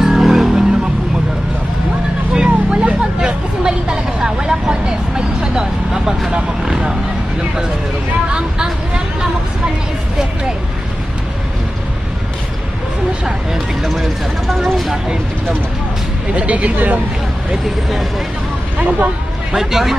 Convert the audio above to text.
Pwede naman po magharap sa No, walang contest kasi mali talaga siya. Walang contest. Mali siya doon. Dapat malaman mo na ilang pasahero mo. Ang ireklamo ko sa kanya is different. Sino siya? Ayan, tignan mo yun, sir. Ano pangalan niya? Ayan, tignan mo. May ticket na yun. May ticket na yun, sir. Ano ba? May ticket.